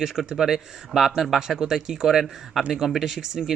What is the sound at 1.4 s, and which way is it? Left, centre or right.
Speech, centre.